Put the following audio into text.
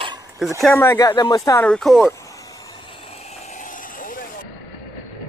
Cause the camera ain't got that much time to record.